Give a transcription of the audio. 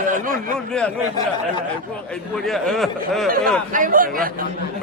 รุ่นเนี้ยไอ้พวกเนี้ยเออเออเออ ไอ้พวกเนี้ย